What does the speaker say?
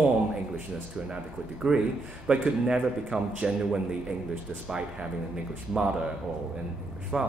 Englishness to an adequate degree, but could never become genuinely English despite having an English mother or an English father.